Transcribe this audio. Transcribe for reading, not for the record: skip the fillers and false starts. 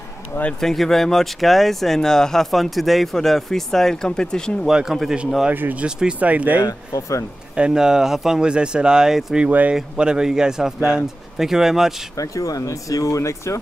All right, thank you very much, guys, and have fun today for the freestyle competition. Well, competition, no, actually just freestyle day. Yeah, for fun. And have fun with SLI, three-way, whatever you guys have planned. Yeah. Thank you very much. Thank you, and see you next year.